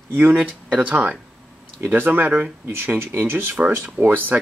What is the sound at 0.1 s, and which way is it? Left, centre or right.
Speech, right.